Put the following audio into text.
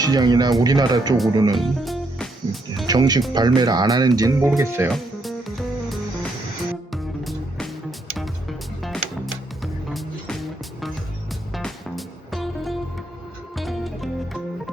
시장이나 우리나라 쪽으로는 정식 발매를 안 하는지는 모르겠어요.